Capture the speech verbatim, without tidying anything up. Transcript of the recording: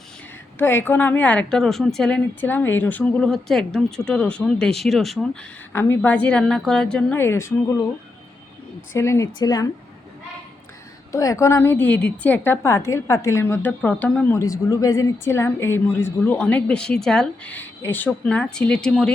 তো এখন আমি আরেকটা রসুন ছেলে নিচ্ছিলাম। এই রসুনগুলো হচ্ছে একদম ছোটো রসুন, দেশি রসুন। আমি বাজি রান্না করার জন্য এই রসুনগুলো ছেলে নিচ্ছিলাম। তো এখন আমি দিয়ে দিচ্ছি একটা পাতিল। পাতিলের মধ্যে প্রথমে মরিচগুলো ভেজে নিচ্ছিলাম। এই মরিচগুলো অনেক বেশি জাল, এই শুকনা সিলেটি মরিচ।